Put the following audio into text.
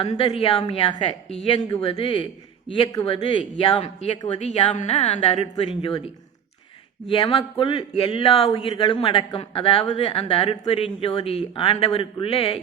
அந்தர்யாமியாக இயக்குவது யாம். இயக்குவது யாம்னா அந்த அருட்பெருஞ்சோதி. எமக்குள் எல்லா உயிர்களும் அடக்கம். அதாவது அந்த அருட்பெருஞ்சோதி ஆண்டவருக்குள்ளே